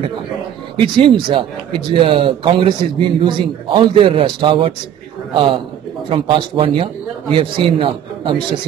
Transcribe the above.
It seems Congress has been losing all their stalwarts from past one year. We have seen Mr.